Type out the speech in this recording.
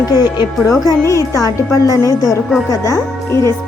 ఇంకా ఎప్పుడో కానీ ఈ తాటిపళ్ళు అనేవి దొరకవు కదా. ఈ రెసిపీ.